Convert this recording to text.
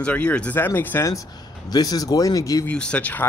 Are yours. Does that make sense? This is going to give you such high